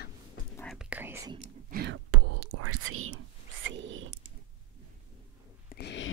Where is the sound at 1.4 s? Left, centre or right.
Right.